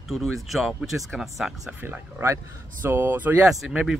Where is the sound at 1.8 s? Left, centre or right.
Right.